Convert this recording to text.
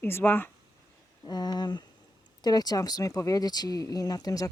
I zła. Tyle chciałam w sumie powiedzieć i na tym zakończyć.